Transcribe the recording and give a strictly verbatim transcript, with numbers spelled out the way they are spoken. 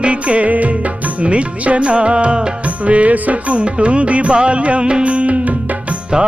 నింగికే నిచ్చెన వేసుకుంటుంది బాల్యం.